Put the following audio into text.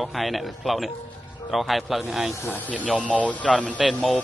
ហែនេះផ្លូវនេះត្រូវហែផ្លូវនេះឯងញាតិញោមមកច្រើនមែនទែនមក។